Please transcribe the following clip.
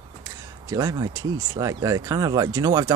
Do you like my teeth? Like, they're kind of like, do you know what I've done?